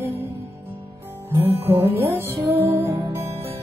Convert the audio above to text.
הכל ישוב.